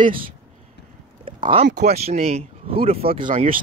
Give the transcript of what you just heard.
This, I'm questioning who the fuck is on your side.